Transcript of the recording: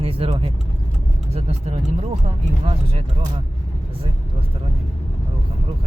З дороги з одностороннім рухом, і у нас вже дорога з двостороннім рухом.